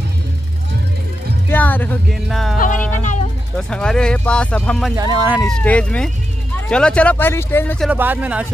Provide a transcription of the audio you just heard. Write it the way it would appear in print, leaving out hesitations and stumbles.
प्यार हो गया ना। तो संगवारी हो, ये पास अब हम मन जाने वाला है स्टेज में। चलो चलो, पहले स्टेज में चलो, बाद में नाचो।